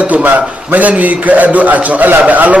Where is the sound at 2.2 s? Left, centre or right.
Right.